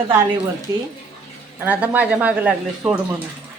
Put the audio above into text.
आले वरती आणि आता माझ्या मागं लागले सोड म्हणून.